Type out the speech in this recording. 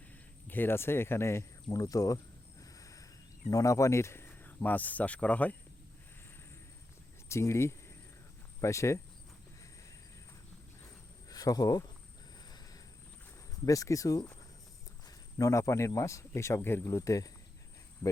ঘের আছে। এখানে মূলত নোনা পানির মাছ চাষ করা হয়। চিংড়ি, পাশে সহ বেশ কিছু নোনা পানির মাছ এইসব ঘেরগুলোতে।